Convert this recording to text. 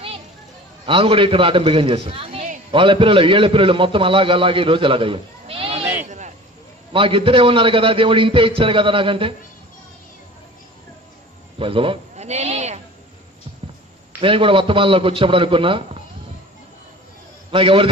ఆమె కూడా ఇక్కడ రావడం బిగం చేశారు. వాళ్ళ పిల్లలు, వీళ్ళ పిల్లలు మొత్తం అలాగ అలాగే ఈ రోజు అలాగయ్యారు. మాకిద్దరే ఉన్నారు కదా, దేవుడు ఇంతే ఇచ్చారు కదా నాకంటే. ప్రజలు నేను కూడా వర్తమానంలోకి వచ్చినప్పుడు అనుకున్నా, నాకు ఎవరు.